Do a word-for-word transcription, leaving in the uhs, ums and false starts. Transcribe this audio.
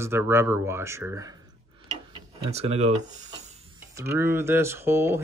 This is the rubber washer. And it's gonna go through this hole.